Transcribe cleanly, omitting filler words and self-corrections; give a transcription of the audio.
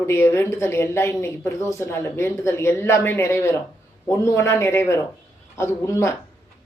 வேண்டுதல் எல்லாம் இன்னைக்கு பிரதோஷ நாளில் வேண்டுதல் எல்லாமே நிறைவேறும். ஒன்று ஒன்றா நிறைவேறும். அது உண்மை.